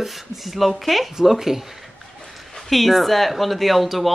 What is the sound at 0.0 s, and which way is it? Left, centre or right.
Speech, centre.